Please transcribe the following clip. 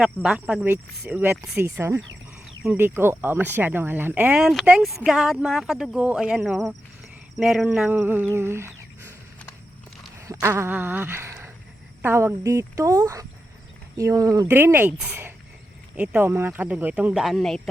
Ba pag wet season? Hindi ko masyadong alam. And thanks God, mga kadugo, ayan oh, meron ng tawag dito, yung drainage. Ito, mga kadugo, itong daan na ito.